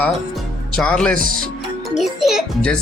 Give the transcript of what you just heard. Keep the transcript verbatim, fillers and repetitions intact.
Charles. Jessie.